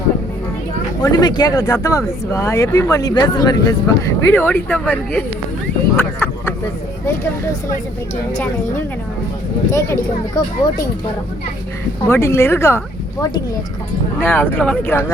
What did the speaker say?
ஒன்றுமே கேட்கல, சத்தமாக பேசுவா. எப்பயும் போல நீ பேசுகிற மாதிரி பேசுவா. வீடியோ ஓடிட்டு தான் இருக்கு. Welcome to Sulesh king channel. இனிமே நம்ம தேக்கடிக்கு வந்துக்கோ போட்டிங் போகிறோம். போட்டிங்கில் இருக்கோம். போட்டிங்கில் இருக்கோம். என்ன அதுக்குள்ள வளைக்கிறாங்க?